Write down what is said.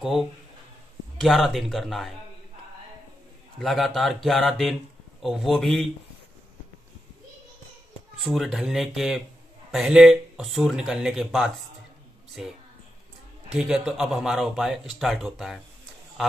को 11 दिन करना है, लगातार 11 दिन, और वो भी सूर्य ढलने के पहले और सूर्य निकलने के बाद से। ठीक है, तो अब हमारा उपाय स्टार्ट होता है।